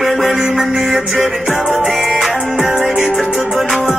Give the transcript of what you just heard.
Weli ma niyad jebin, labadii aan dhalay dartood banu.